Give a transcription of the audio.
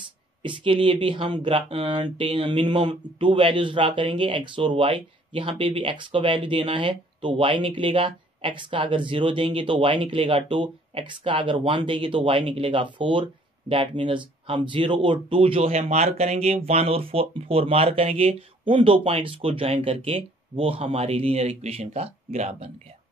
इसके लिए भी हम minimum 2 values draw करेंगे, x और y। यहाँ पे भी x का वैल्यू देना है तो y निकलेगा, x का अगर 0 देंगे तो y निकलेगा 2, x का अगर 1 देंगे तो y निकलेगा 4। That means हम 0 और 2 जो है मार्क करेंगे, 1 और 4 मार्क करेंगे, उन दो पॉइंट्स को ज्वाइन करके वो हमारे लीनियर इक्वेशन का ग्राफ बन गया।